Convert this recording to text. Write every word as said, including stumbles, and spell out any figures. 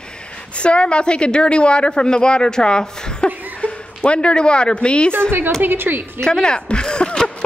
Storm, I'll take a dirty water from the water trough. One dirty water, please. Storm's like, I'll take a treat, please. Coming up.